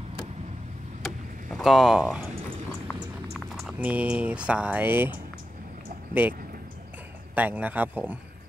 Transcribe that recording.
แล้วก็ มีสาย เบรก แต่งนะครับผม